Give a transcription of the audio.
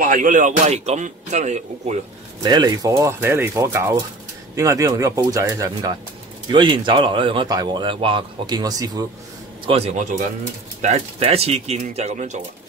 哇！如果你話喂咁真係好攰喎，嚟一嚟火，嚟一嚟火搞，點解啲用呢個煲仔咧？就係咁解。如果以前酒樓咧用一大鑊咧，哇！我見過師傅嗰陣時，我做緊第一次見就係咁樣做啦。